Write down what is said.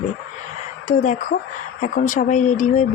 তো দেখো এখন সবাই রেডি হয়ে।